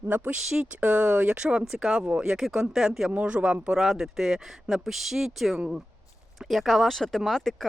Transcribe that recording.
Напишіть, якщо вам цікаво, який контент я можу вам порадити, напишіть, яка ваша тематика.